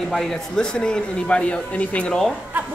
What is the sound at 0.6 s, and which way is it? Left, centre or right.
A man's voice, centre.